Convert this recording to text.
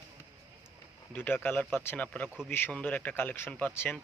দুটা কালার পাচ্ছেন আপনারা, খুবই সুন্দর একটা কালেকশন পাচ্ছেন।